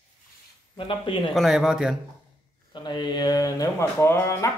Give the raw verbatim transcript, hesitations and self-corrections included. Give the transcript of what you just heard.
Mất nắp pin này. Con này bao tiền? Con này nếu mà có nắp.